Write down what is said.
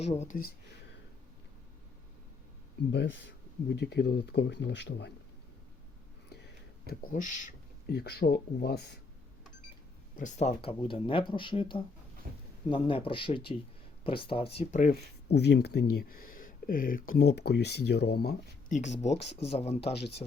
Завантажуватись без будь-яких додаткових налаштувань. Також, якщо у вас приставка буде не прошита, на непрошитій приставці при увімкненні кнопкою CD-ROM Xbox завантажиться.